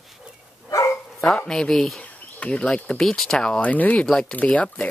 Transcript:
Thought maybe you'd like the beach towel. I knew you'd like to be up there.